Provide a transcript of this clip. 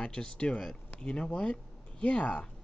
Just do it? You know what? Yeah.